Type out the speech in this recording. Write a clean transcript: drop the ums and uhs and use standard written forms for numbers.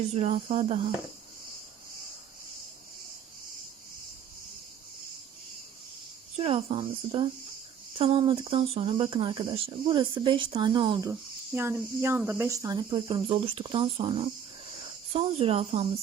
Zürafa daha. Zürafamızı da tamamladıktan sonra bakın arkadaşlar, burası 5 tane oldu. Yani yanda 5 tane pırpırımız oluştuktan sonra son zürafamızı